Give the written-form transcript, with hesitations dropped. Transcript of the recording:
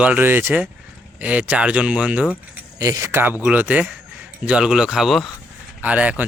জল রয়েছে, এই চারজন বন্ধু এই কাপগুলোতে জলগুলো খাবো। আর এখন।